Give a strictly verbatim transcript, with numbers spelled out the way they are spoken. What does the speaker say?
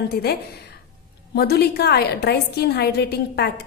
ಅಂತಿದೆ. Madhulika dry skin hydrating pack.